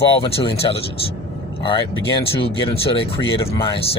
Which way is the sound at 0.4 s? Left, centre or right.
Left.